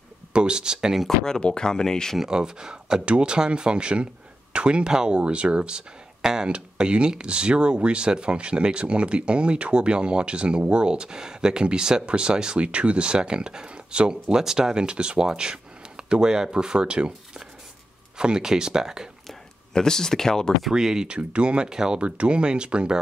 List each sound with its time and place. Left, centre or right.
0.3 s speech: right
1.2 s speech: centre
2.1 s speech: centre
18.1 s speech: right
19.7 s speech: centre
20.7 s speech: centre
21.2 s speech: right
22.0 s speech: right